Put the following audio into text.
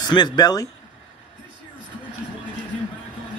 Smith Belly.